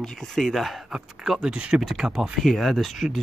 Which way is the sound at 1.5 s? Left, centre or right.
Right.